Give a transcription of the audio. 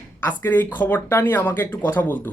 আজকের এই খবরটা নিয়ে আমাকে একটু কথা বলতে।